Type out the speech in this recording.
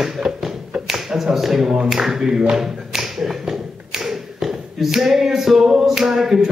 That's how sing-alongs should be, right? You say your soul's like a